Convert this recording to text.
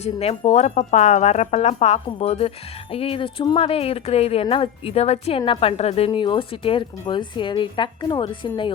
வச்சுருந்தேன். போகிறப்ப வர்றப்பெல்லாம் பார்க்கும்போது, ஐயோ இது சும்மாவே இருக்குதே, இது என்ன இதை வச்சு என்ன பண்ணுறதுன்னு யோசிச்சுட்டே இருக்கும்போது சரி டக்குன்னு ஒரு சின்ன.